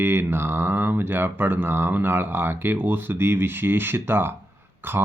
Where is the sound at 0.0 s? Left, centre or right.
Right.